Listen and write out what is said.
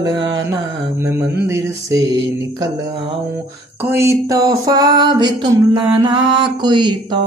आना, मैं मंदिर से निकल आऊं। कोई तोहफा भी तुम लाना, कोई।